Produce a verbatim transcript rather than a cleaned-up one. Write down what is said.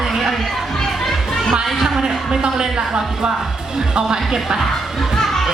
อย่างนี้เอาอย่างนี้ ไม้ช่างมันเถอะไม่ต้องเล่นละเราคิดว่า เอาไม้เก็บไป